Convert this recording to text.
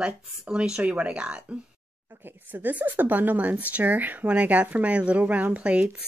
Let me show you what I got. Okay, so this is the Bundle Monster one I got for my little round plates.